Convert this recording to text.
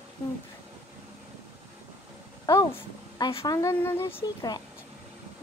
Oh, I found another secret.